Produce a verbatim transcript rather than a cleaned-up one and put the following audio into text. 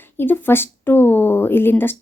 ಇದು ಫಸ್ಟು ಇಲ್ಲಿಂದ.